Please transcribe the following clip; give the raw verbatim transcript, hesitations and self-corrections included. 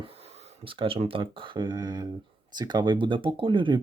Скажімо так, е, цікавий буде по кольору.